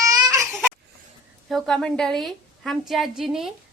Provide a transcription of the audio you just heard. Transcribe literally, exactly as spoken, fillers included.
हो का मंडळी, आमची आजीनी.